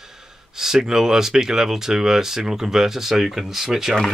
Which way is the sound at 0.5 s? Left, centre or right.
Centre.